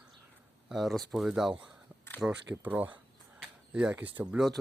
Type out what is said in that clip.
Розповідав трошки про якість обльоту.